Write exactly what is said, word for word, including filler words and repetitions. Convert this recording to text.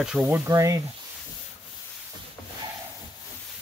Natural wood grain.